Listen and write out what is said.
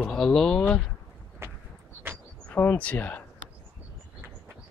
Aloe Foncia.